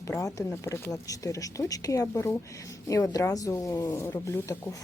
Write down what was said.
Брати, наприклад, 4 штучки я беру і одразу роблю таку.